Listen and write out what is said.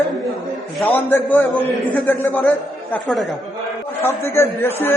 দাওয়ান দেখবো এবং নিচে দেখলে পারে 100 টাকা। সব থেকে বেশি।